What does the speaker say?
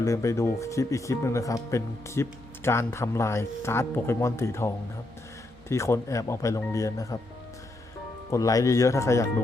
ลืมไปดูคลิปอีกคลิปหนึ่งนะครับ เป็นคลิปการทำลายการ์ดโปเกมอนสีทองนะครับ ที่คนแอบเอาไปโรงเรียนนะครับ กดไลค์เยอะๆถ้าใครอยากดู